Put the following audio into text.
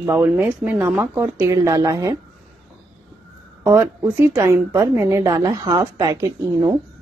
Bowl में इसमें नमक और तेल डाला है और उसी टाइम पर मैंने डाला हाफ पैकेट इनो।